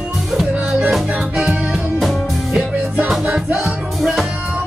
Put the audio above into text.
When I look, I'm in. Every time I turn around.